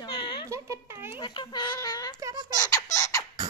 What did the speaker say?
क्या करता है? प्यारा प्यारा।